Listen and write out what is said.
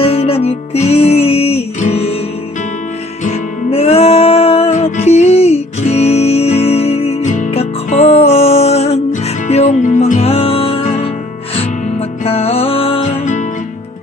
Ng ngiti, nakikita ko ang iyong mga mata.